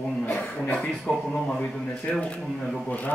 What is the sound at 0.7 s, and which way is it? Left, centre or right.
Speech, centre.